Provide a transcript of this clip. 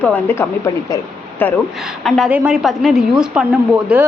வந்து கம்மி பண்ணி தரும். அண்ட் அதே மாதிரி பார்த்திங்கன்னா இது யூஸ் பண்ணும்போது.